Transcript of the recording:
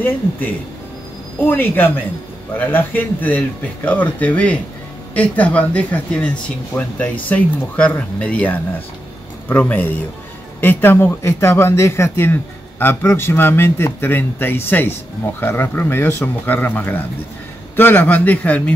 Únicamente para la gente del Pescador TV, estas bandejas tienen 56 mojarras medianas promedio. Estas bandejas tienen aproximadamente 36 mojarras promedio, son mojarras más grandes. Todas las bandejas del mismo.